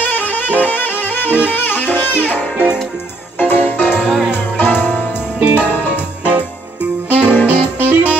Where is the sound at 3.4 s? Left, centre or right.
Left.